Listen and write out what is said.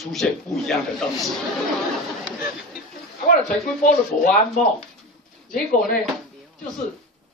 出现不一样的东西。我来揣几某就无按某，结果呢，就是。